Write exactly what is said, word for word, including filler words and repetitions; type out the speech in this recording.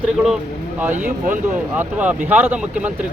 ಮಂತ್ರಿಗಳು ಆ, ಈ ಒಂದು ಅಥವಾ ಬಿಹಾರದ ಮುಖ್ಯಮಂತ್ರಿ.